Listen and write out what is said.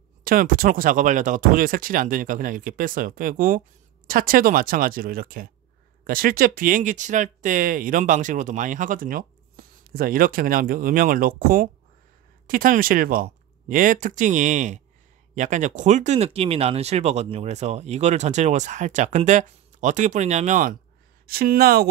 처음에 붙여놓고 작업하려다가 도저히 색칠이 안 되니까 그냥 이렇게 뺐어요. 빼고 차체도 마찬가지로 이렇게. 그러니까 실제 비행기 칠할 때 이런 방식으로도 많이 하거든요. 그래서 이렇게 그냥 음영을 놓고 티타늄 실버, 얘 특징이 약간 이제 골드 느낌이 나는 실버거든요. 그래서 이거를 전체적으로 살짝, 근데 어떻게 뿌리냐면 신나하고.